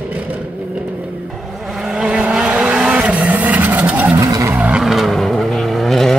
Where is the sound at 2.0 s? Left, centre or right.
Right.